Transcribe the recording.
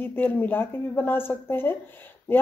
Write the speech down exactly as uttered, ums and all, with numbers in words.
तेल मिला के भी बना सकते हैं। या।